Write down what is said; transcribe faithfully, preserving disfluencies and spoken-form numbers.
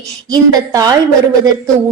இந்த தாய் வருவதற்கு.